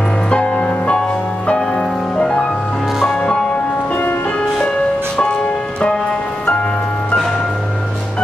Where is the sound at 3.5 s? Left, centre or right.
Left.